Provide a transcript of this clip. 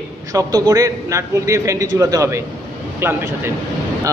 শক্ত করে নাটবোল্ট দিয়ে ফ্যানটি ঝুলাতে হবে ক্লাম্পের সাথে।